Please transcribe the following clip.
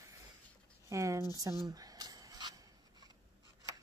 And some